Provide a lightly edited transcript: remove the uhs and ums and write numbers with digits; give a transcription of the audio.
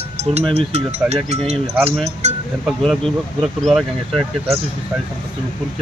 पूर्व में भी इसकी गिरफ्तारियाँ की गई हैं। हाल में जनपद गोरखपुर द्वारा गैंगस्टर एक्ट के तहत इसकी सारी संपत्ति को कुल किया।